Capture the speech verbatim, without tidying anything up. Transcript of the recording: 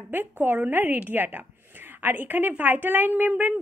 Corona রেডিয়াটা। আর এখানে ভাইটালাইন membrane.